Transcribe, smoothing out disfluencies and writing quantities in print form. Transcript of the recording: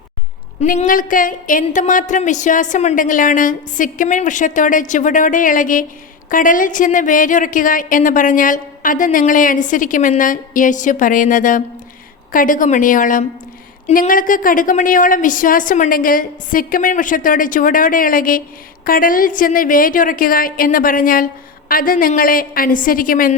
നിങ്ങൾക്ക് എന്തുമാത്രം വിശ്വാസമുണ്ടെങ്കിലാണ് സിക്കമിൻ വൃക്ഷത്തോട് ചുവടോടെ ഇളകി കടലിൽ ചെന്ന് വേരുറയ്ക്കുക എന്ന് പറഞ്ഞാൽ അത് നിങ്ങളെ അനുസരിക്കുമെന്ന് യേശു പറയുന്നത്. കടുകുമണിയോളം. നിങ്ങൾക്ക് കടുകുമണിയോളം വിശ്വാസമുണ്ടെങ്കിൽ സിക്കമിൻ വൃക്ഷത്തോട് ചുവടോടെ ഇളകി കടലിൽ ചെന്ന് വേരുറയ്ക്കുക എന്ന് പറഞ്ഞാൽ അത് നിങ്ങളെ അനുസരിക്കുമെന്ന്.